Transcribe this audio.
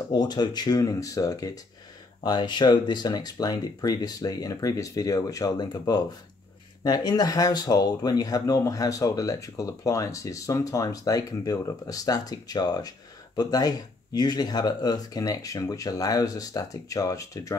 Autotuning circuit. I showed this and explained it previously in a previous video, which I'll link above. Now, in the household, when you have normal household electrical appliances, sometimes they can build up a static charge, but they usually have an earth connection which allows a static charge to